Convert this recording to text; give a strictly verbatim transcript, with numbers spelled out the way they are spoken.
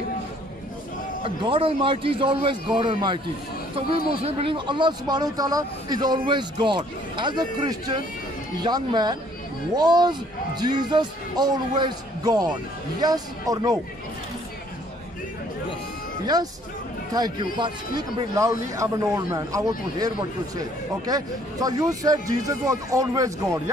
God Almighty is always God Almighty. So we Muslims believe Allah subhanahu wa ta'ala is always God. As a Christian young man, was Jesus always God? Yes or no? Yes. Yes? Thank you. But speak a bit loudly. I'm an old man. I want to hear what you say. Okay? So you said Jesus was always God.